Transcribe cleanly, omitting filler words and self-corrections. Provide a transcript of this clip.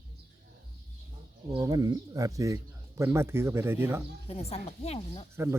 โอ้มันอาจสิเพิ่นมาถือก็ไปได้ดีเนาะ เพิ่นให้สั่นบักแห้งพุ่นเนาะ สั่น